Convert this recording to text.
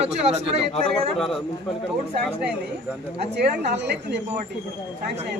వచ్చి వర్క్స్ కూడా చేస్తున్నారు కదా. రోడ్ శాంక్షన్ అయింది, అది చేయడానికి 4 నెలలు అవుతుంది చెప్పబట్టి. ఇప్పుడు శాంక్షన్ అయింది.